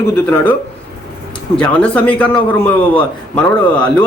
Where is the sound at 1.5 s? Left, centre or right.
Centre.